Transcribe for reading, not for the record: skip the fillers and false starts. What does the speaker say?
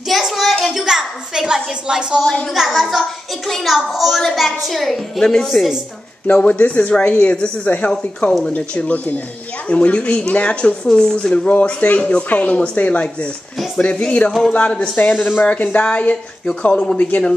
This one, if you got fake like it's Lysol, if you got Lysol, it clean out all the bacteria. Let me see. System. No, what this is right here is this is a healthy colon that you're looking at. And when you eat natural foods in the raw state, your colon will stay like this. But if you eat a whole lot of the standard American diet, your colon will begin to